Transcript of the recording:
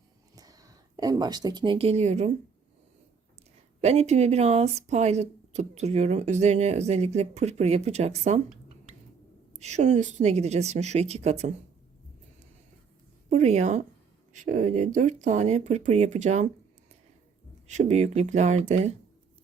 En baştakine geliyorum. Ben ipimi biraz paylı tutturuyorum. Üzerine özellikle pırpır yapacaksam. Şunun üstüne gideceğiz şimdi, şu iki katın. Buraya şöyle 4 tane pırpır yapacağım. Şu büyüklüklerde.